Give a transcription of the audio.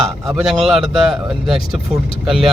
അപ്പൊ ഞങ്ങൾ അടുത്ത നെക്സ്റ്റ് ഫുഡ് കല്യാണം.